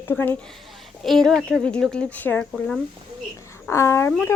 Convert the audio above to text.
একটুখানি এরও একটা video clip share করলাম। আর মোটামুটি।